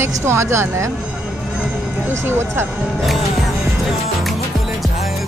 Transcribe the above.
Next वहाँ जाना है to see what's happening there.